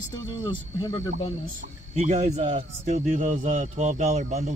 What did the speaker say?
Still do those hamburger bundles. You guys still do those $12 bundle?